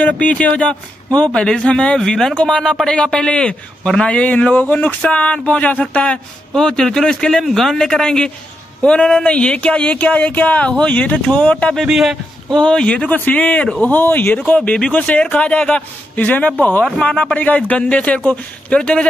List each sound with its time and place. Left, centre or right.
0.0 s a man's voice: left
6.5 s a man's voice: centre
7.4 s a man's voice: centre; by 11.1 s left
11.8 s a man's voice: centre
12.5 s a man's voice: left
13.1 s speech: left
13.6 s a man's voice: left
13.9 s speech: left
14.4 s a man's voice: left